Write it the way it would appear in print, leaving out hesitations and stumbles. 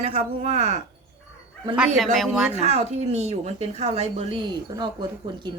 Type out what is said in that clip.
นะคะ เพราะว่า มันรีบแล้วทีนี้ข้าวที่มีอยู่มันเป็นข้าวไรซ์เบอร์รี่ต้นอ้อกลัวทุกคนกิน